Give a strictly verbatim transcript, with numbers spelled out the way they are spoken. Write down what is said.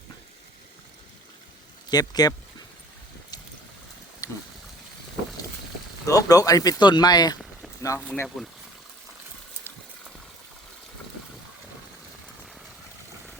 เก็บเก็บ ดกดกอันนี้เป็นต้นไม้เนาะมึงแน่คุณ